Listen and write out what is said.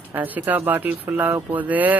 ரஷிகா பாட்டில் ஃபுல்லாக போகுது.